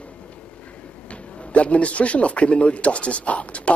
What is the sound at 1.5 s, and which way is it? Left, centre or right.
A man's voice, left.